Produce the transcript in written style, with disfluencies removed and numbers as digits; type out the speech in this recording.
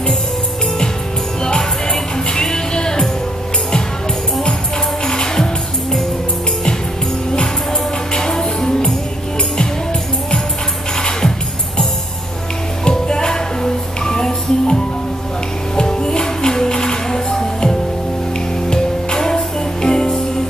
Lost in confusion. That was the past now. Lived last night. Guess that this is.